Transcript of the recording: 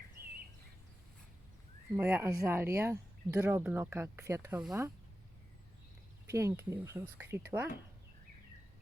Moja azalia drobnokwiatowa pięknie już rozkwitła.